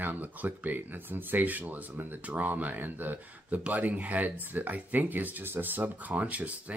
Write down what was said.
The clickbait and the sensationalism and the drama and the butting heads that I think is just a subconscious thing.